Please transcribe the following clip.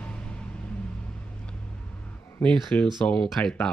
นี่คือทรงไข่เต่า